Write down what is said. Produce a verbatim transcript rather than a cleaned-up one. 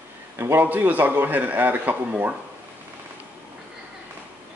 And what I'll do is I'll go ahead and add a couple more.